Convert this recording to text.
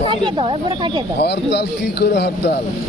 হরতাল কি করে হরতাল?